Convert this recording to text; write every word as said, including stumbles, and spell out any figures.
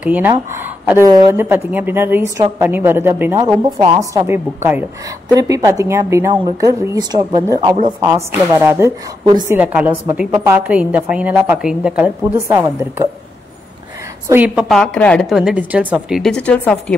ஏன்னா அது வந்து பார்த்தீங்க அப்படின்னா ரீஸ்டாக் பண்ணி வருது அப்படின்னா ரொம்ப ஃபாஸ்ட்டாகவே புக் ஆகிடும். திருப்பி பார்த்தீங்க அப்படின்னா உங்களுக்கு ரீஸ்டாக் வந்து அவ்வளோ ஃபாஸ்ட்டில் வராது. ஒரு சில கலர்ஸ் மட்டும். இப்போ பார்க்குற இந்த ஃபைனலாக பார்க்குற இந்த கலர் புதுசாக வந்திருக்கு. ஸோ இப்போ பார்க்குற அடுத்து வந்து digital softy. Digital softy.